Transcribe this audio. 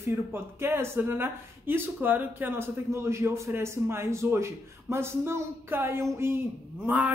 Prefiro podcast, isso, claro que a nossa tecnologia oferece mais hoje, mas não caiam em